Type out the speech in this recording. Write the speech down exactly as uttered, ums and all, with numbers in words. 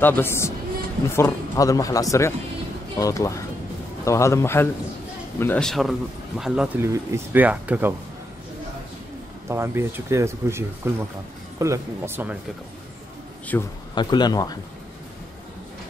لا بس نفر هذا المحل على السريع ونطلع. طبعا هذا المحل من أشهر المحلات اللي تبيع كاكاو، طبعا بيها شوكليت وكل شيء في كل مكان، كله مصنوع من الكاكاو. شوفوا هاي كل أنواعها.